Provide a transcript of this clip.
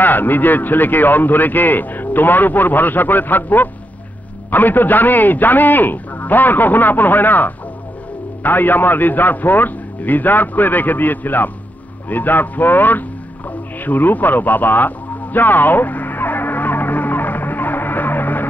নিজের ছেলেকে অন্ধ রেখে তোমার উপর ভরসা করে থাকবো? আমি তো জানি জানি পর কখনো আপন হয় না, তাই আমার reserve force reserve করে রেখে দিয়েছিলাম। রিজার্ভ ফোর্স শুরু করো বাবা, যাও।